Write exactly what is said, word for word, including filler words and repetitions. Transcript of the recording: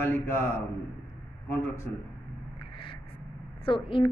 Construction. So in.